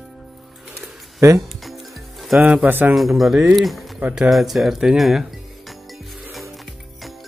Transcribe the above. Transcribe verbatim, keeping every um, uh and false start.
Oke, kita pasang kembali pada C R T-nya ya.